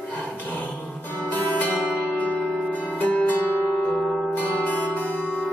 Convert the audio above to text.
Again.